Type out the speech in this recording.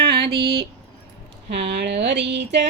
आधी. हळदीचा.